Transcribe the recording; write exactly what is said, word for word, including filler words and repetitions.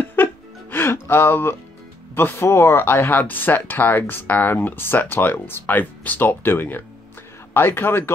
um, before I had set tags and set titles. I've stopped doing it. I kind of got